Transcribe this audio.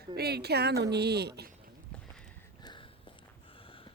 왜 이렇게 안 오니?